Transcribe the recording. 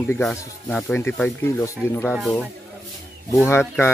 Bigas na 25 kilos, dinurado. Buhat.